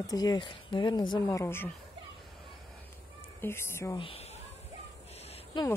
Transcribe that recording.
Это я их, наверное, заморожу. И все. Ну, может,